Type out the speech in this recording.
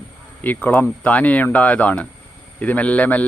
ഈ കുളം താനേ ഉണ്ടായതാണ്. ഇത് മെല്ലെ മെല്ലെ.